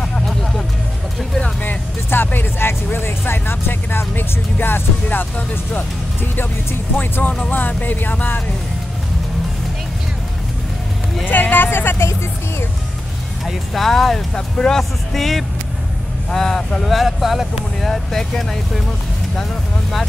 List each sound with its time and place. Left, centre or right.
1.6 s speech: left
11.2 s speech: left
13.5 s speech: centre
17.8 s speech: centre